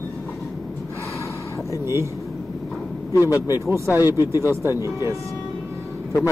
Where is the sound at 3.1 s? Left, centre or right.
Left.